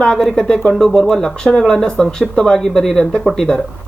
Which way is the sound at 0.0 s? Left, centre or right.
Centre.